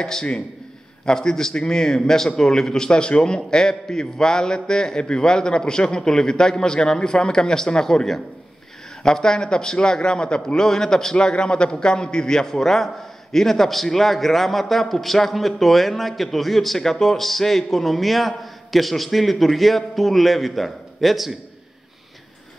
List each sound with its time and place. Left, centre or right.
0.0 s a man's voice: centre